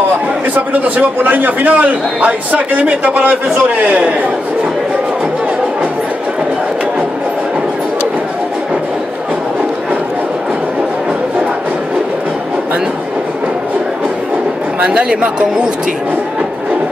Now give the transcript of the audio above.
Esa pelota se va por la línea final. Hay saque de meta para Defensores. Mandale más con Gusti.